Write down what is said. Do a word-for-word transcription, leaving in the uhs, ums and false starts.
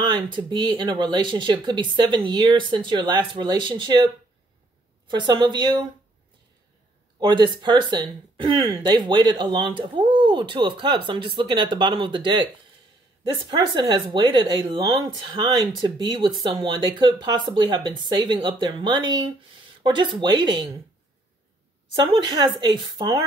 To be in a relationship. Could be seven years since your last relationship for some of you. Or this person, they've waited a long time. Ooh, Two of Cups. I'm just looking at the bottom of the deck. This person has waited a long time to be with someone. They could possibly have been saving up their money or just waiting. Someone has a farm.